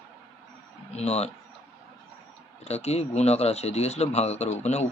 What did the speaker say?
9। এটা কি গুণ আকার আছে, এদিকে আসলে ভাগ আকার, মানে।